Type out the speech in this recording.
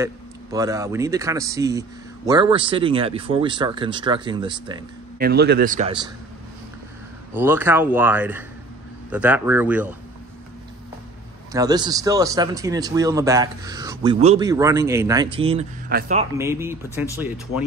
But we need to kind of see where we're sitting at before we start constructing this thing. And look at this, guys. Look how wide that rear wheel. Now, this is still a 17-inch wheel in the back. We will be running a 19. I thought maybe potentially a 20.